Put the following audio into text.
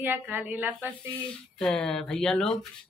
खाली लपसी। तो भैया लोग।